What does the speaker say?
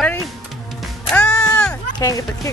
Ready? Ah! Can't get the kick.